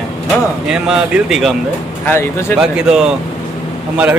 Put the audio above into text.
હા, એમાં દિલથી કામ થાય. હા, એ તો છે. બાકી તો અમારા.